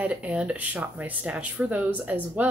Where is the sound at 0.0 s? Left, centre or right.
Centre.